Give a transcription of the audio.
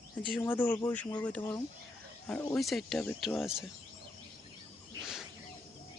যে সময় ধরবো ওই সময় কইতে পারো। আর ওই সাইডটা ভিতরে আছে।